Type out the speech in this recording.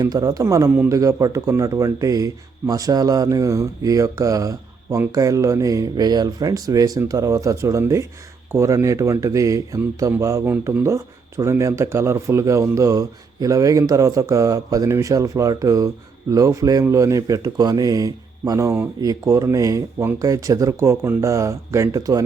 తర్వాత మనం ముందుగా పట్టుకున్నటువంటి మసాలాను ఈ యొక్క వంకాయల్లోని వేయాలి ఫ్రెండ్స్. వేసిన తర్వాత చూడండి కూర అనేటువంటిది ఎంత బాగుంటుందో చూడండి, ఎంత కలర్ఫుల్గా ఉందో. ఇలా వేగిన తర్వాత ఒక 10 నిమిషాల పాటు లో ఫ్లేమ్లోని పెట్టుకొని మనం ఈ కూరని వంకాయ చెదురుకోకుండా గంటతో.